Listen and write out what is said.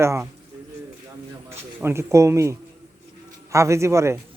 এখন? কি কৌমি হাফিজি পড়ে?